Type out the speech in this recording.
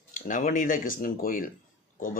நவநீத கிருஷ்ணன் கோயில்.